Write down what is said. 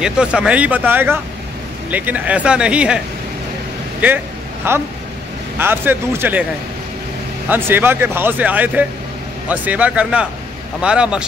ये तो समय ही बताएगा, लेकिन ऐसा नहीं है कि हम आपसे दूर चले गए। हम सेवा के भाव से आए थे और सेवा करना हमारा मकसद।